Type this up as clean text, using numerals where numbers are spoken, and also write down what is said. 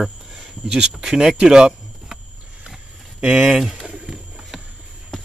You just connect it up, and